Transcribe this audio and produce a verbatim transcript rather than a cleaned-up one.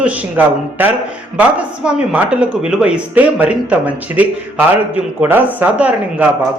సంతోషంగా ఉంటారు. భాగస్వామి మాటలకు విలువ ఇస్తే మరింత మంచిది. ఆరోగ్యం కూడా సాధారణంగా బాగు.